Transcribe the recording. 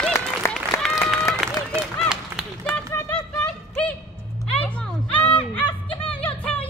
That's right, that's right. P-H-I. Ask your man, he'll tell.